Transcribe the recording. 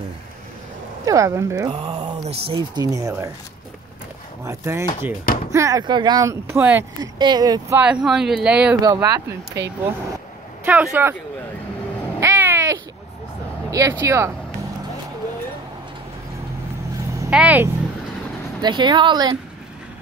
The wrapping paper. Oh, the safety nailer. Why, thank you. Because I'm putting it with 500 layers of wrapping paper. Tell us. Hey! Yes, you are. Hey! This is Holland.